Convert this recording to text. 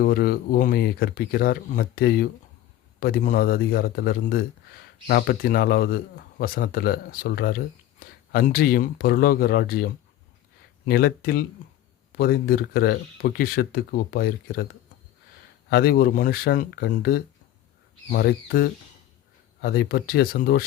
ஒரு உவமையை கற்பிக்கிறார். மத்தேயு 13வது அதிகாரத்திலிருந்து 44வது வசனத்தில் சொல்கிறாரு. அன்றியும் பரலோக ராஜ்யம் நிலத்தில் புதைந்திருக்கிற பொக்கிஷத்துக்கு ஒப்பாயிருக்கிறது. அதை ஒரு மனுஷன் கண்டு மறைத்து அதை பற்றிய சந்தோஷ.